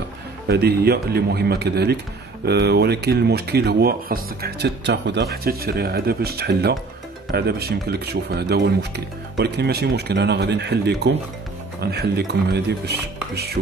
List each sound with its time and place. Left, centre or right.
0.5 s speech: right